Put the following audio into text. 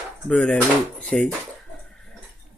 Böyle bir şey.